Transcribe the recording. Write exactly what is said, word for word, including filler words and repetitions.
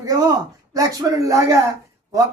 ఏమో లక్ష్మణుడిలాగా.